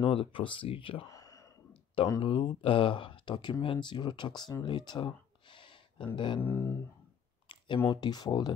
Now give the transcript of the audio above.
Know the procedure. Download documents, Eurotruck Simulator, and then MOD folder.